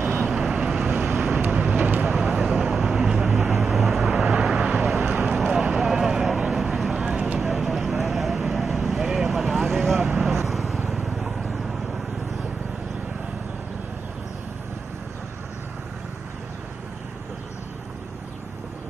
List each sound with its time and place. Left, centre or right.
0.2 s vehicle: centre
1.4 s vehicle: right
2.0 s a sound: centre
3.3 s vehicle: centre
5.2 s a sound: centre
7.0 s vehicle: right
7.3 s vehicle: centre